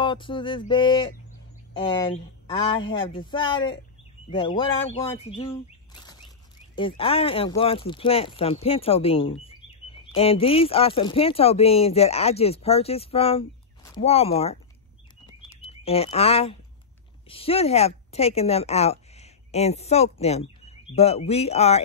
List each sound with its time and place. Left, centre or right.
0.0 s speech: centre
6.7 s a woman's voice: centre